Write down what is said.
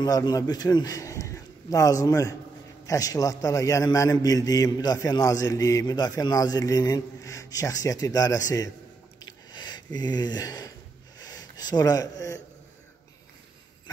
Bütün lazımı təşkilatlara, yəni mənim bildiyim Müdafiə Nazirliyi, Müdafiə Nazirliyinin Şəxsiyyət İdarəsi, sonra.